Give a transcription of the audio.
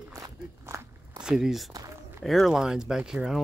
See these airlines back here. I don't